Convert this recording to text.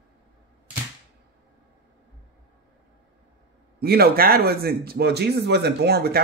You know, God wasn't, well, Jesus wasn't born without